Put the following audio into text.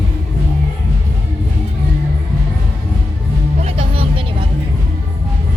โอ้มันก็เฮิมตัวนี้บ่า